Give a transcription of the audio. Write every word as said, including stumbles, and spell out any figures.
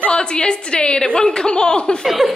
Party yesterday and it won't come off.